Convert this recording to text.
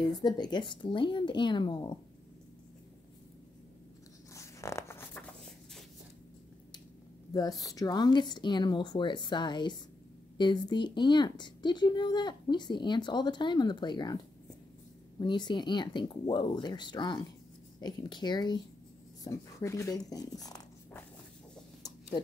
Is the biggest land animal. The strongest animal for its size is the ant. Did you know that? We see ants all the time on the playground. When you see an ant, think, whoa, they're strong. They can carry some pretty big things. The